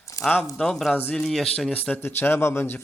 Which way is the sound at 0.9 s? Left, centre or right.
Left.